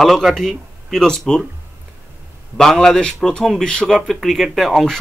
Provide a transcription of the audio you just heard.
ঝালকাঠি, পিরোজপুর। বাংলাদেশ প্রথম বিশ্বকাপে ক্রিকেটে অংশ